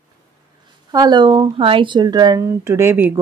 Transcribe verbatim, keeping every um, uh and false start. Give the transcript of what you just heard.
Hello, hi children. Today we